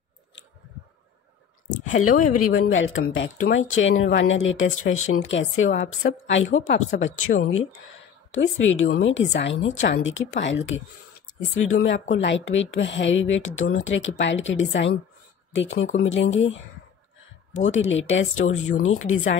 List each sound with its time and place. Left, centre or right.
1.9 s speech: left
2.7 s speech: left
7.3 s speech: left
8.3 s a woman's voice: left
17.6 s speech: left